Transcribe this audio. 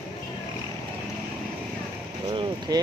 โอเค